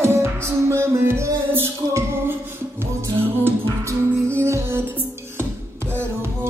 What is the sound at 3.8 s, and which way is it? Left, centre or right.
Music, right.